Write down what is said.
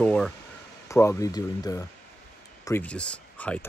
Shore, probably during the previous high tide.